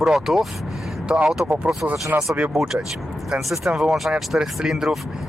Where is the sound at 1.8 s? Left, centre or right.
Right.